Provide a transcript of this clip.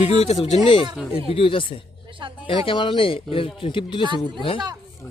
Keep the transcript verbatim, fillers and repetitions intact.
Video হইতেছে, বুঝছেন নি? এই ভিডিও হইতেছে, এটা ক্যামেরা নেই, এটা টিপ দিলে ছবি উঠবো। হ্যাঁ।